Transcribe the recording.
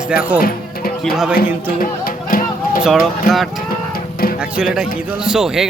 দেখো কিভাবে কিন্তু চড়ক কাঠ, অ্যাকচুয়ালি এটা হিদল। So hey.